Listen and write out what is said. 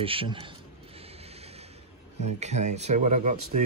Okay, so what I've got to do